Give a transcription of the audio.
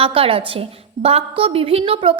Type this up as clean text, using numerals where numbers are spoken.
আকার আছে। বাক্য বিভিন্ন প্রকার।